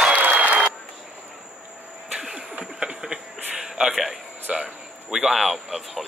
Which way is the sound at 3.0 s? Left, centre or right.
Centre.